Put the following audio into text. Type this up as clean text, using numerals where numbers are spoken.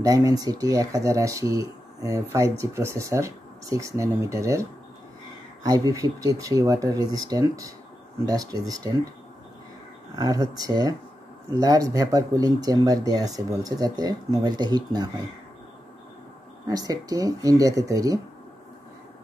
Dimensity 1080 5G processor, 6 ন্যানোমিটারের, IP53 water resistant, dust resistant, আর হচ্ছে large vapour cooling chamber দেওয়া আছে বলছে, যাতে মোবাইলটা হিট না হয়। আর সেটটি ইন্ডিয়াতে তৈরি।